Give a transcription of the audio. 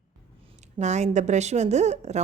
நான் இந்த ப்ரஷ் வந்து